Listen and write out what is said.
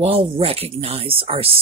All recognize our